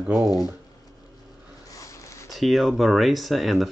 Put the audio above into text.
Gold. T.L. Baresa and the